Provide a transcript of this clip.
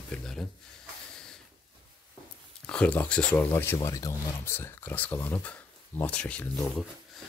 Bamperlərin xırda aksesuarlar ki var idi, onlar hamısı kraskalanıb, mat şəklində olub.